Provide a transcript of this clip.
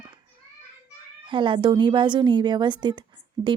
ह्याला दोन्ही बाजूनी व्यवस्थित डीप.